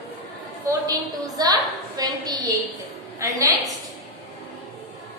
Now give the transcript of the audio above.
14 twos are 28. And next.